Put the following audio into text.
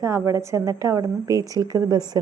അവിടെ ചെന്നിട്ട് അവിടെ നിന്ന് ബീച്ചിലേക്ക് ബസ്.